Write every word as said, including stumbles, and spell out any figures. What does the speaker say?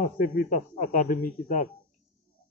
Sivitas akademi kita.